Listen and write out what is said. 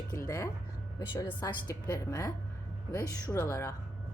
Şekilde ve şöyle saç diplerime ve şuralara.